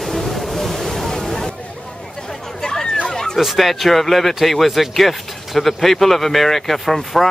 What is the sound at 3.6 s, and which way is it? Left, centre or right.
Speech, centre.